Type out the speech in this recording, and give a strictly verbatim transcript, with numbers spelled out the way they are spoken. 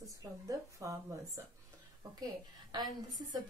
From the farmers. Okay, and this is about.